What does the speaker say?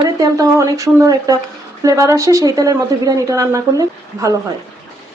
তেলটাও অনেক সুন্দর একটা ফ্লেভার আসে, সেই তেলের মধ্যে বিরিয়ানিটা রান্না করলে ভালো হয়।